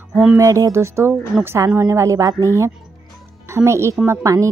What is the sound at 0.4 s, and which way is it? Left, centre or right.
A woman's voice, right.